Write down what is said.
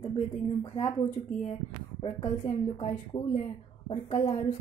तबीयत एकदम ख़राब हो चुकी है और कल से हम लोग का स्कूल है और कल आरुष।